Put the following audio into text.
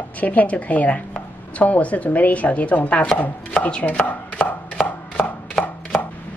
切片就可以了。葱我是准备了一小节这种大葱，一圈。